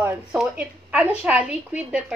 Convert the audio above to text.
So, ano siya, liquid detergent.